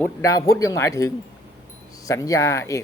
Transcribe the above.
ดาวพุธยังหมายถึง สัญญาเอก